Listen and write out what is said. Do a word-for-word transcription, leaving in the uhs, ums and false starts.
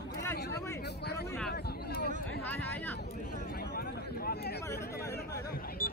Hai hai nhá.